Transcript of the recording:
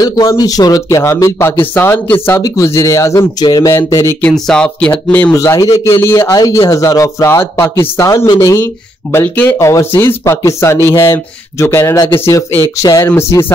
अक़वामी शोहरत के हामिल पाकिस्तान के साबिक वज़ीर आज़म चेयरमैन तहरीक इंसाफ के हक में मुजाहिरे के लिए आए ये हज़ारों अफराद पाकिस्तान में नहीं बल्कि ओवरसीज पाकिस्तानी हैं, जो कनाडा के सिर्फ एक शहर।